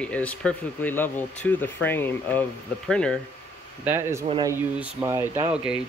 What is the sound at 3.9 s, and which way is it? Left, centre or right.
Speech, centre.